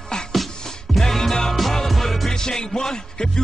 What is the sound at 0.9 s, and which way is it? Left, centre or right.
Music, centre.